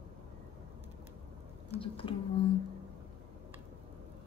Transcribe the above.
Закрываем.